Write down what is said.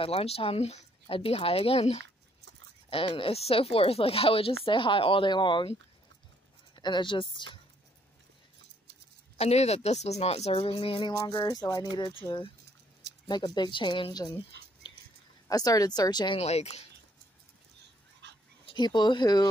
By lunchtime, I'd be high again, and so forth. Like, I would just stay high all day long. And it just, I knew that this was not serving me any longer, so I needed to make a big change. And I started searching, like, people who